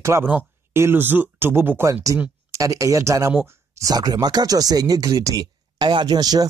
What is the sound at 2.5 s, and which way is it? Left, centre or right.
Speech, right.